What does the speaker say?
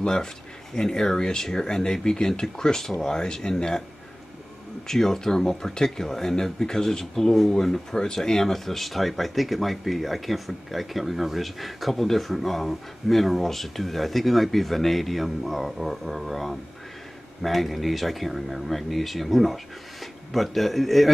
Left in areas here, and they begin to crystallize in that geothermal particulate. And because it's blue and it's an amethyst type, I think it might be, I can't remember. There's a couple different minerals that do that. I think it might be vanadium or manganese. I can't remember, magnesium, who knows. But